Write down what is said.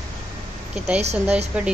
कितना ही सुंदर इस पर।